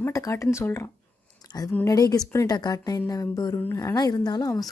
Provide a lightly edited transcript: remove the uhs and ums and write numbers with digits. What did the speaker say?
அம்மாட்ட காட்டுன்னு சொல்கிறான். அது முன்னாடியே கெஸ் பண்ணிட்டா காட்டினா என்ன வெம்பு வரும்னு. ஆனால் இருந்தாலும் அவன்.